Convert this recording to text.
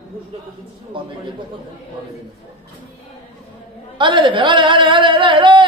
On est bien d'accord. On est bien d'accord. Allez les Verts, allez, allez, allez, allez, allez.